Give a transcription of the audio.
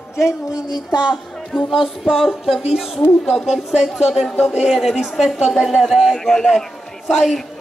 Genuinità di uno sport vissuto col senso del dovere, rispetto delle regole, fair.